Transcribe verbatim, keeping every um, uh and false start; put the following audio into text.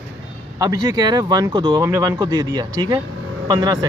अब ये कह रहा है वन को दो, हमने वन को दे दिया, ठीक है, पंद्रह सेकंड।